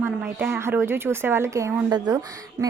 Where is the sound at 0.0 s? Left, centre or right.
Centre.